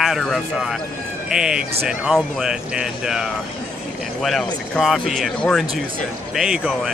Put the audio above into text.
Platter of eggs and omelet and what else? And coffee and orange juice and bagel.